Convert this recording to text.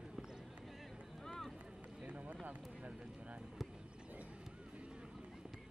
ସେଇ ନମ୍ବର ଆଗକୁ।